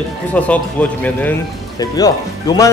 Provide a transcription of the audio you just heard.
부숴서 부어주면 되고요. 요만.